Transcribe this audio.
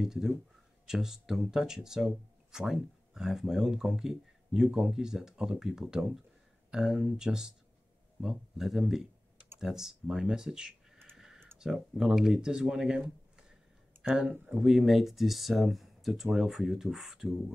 To do, just don't touch it. So fine, I have my own Conky, new Conkies that other people don't, and just, well, let them be. That's my message. So I'm gonna delete this one again, and we made this tutorial for you to